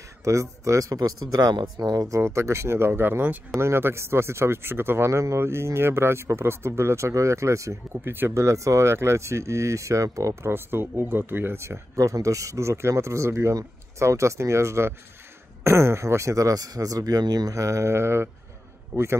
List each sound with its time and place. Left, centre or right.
0.2 s speech: right
0.9 s speech: right
8.4 s speech: right
10.5 s speech: right
12.0 s speech: right
17.6 s speech: right